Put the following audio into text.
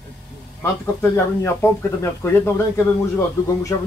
Mam tylko wtedy, jakbym miał pompkę, to miał tylko jedną rękę bym używał, drugą musiałbym.